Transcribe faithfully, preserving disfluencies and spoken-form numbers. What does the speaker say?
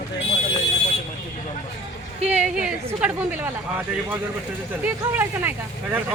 हे हे सुकट बोंबीलवाला. हा, त्याच्या बाजूला बसलं. ते खवळायचं नाही का? कशाला?